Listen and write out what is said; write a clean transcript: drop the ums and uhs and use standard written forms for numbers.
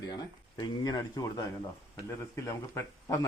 ഇങ്ങനെ അടിച്ചു കൊടുത്താൽ കണ്ടോ, വലിയ റിസ്ക് ഇല്ല, നമുക്ക് പെട്ടെന്ന്.